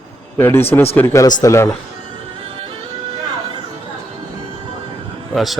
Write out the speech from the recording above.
ലേഡീസിന് നിസ്കരിക്കാനുള്ള സ്ഥലമാണ്. മാഷാ.